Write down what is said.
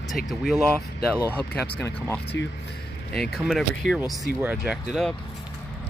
Take the wheel off. That little hubcap's gonna come off too. And coming over here, we'll see where I jacked it up.